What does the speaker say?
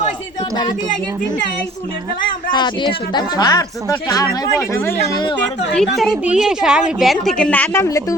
এটা কিন্তু গ্রামের ভয়েস না। হ্যাঁ, দিয়ে এসো, তাড়াতাড়ি। দিয়ে এসো, আমি ভ্যান থেকে না নামলে তুমি।